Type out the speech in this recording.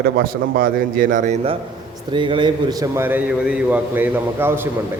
ഭക്ഷണം പാചകം ചെയ്യാൻ അറിയുന്ന സ്ത്രീകളെയും പുരുഷന്മാരെയും യുവതി യുവാക്കളെയും നമുക്ക് ആവശ്യമുണ്ട്.